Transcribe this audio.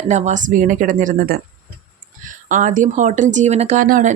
നവാസ് വീണ് കിടന്നിരുന്നത്. ആദ്യം ഹോട്ടൽ ജീവനക്കാരനാണ്.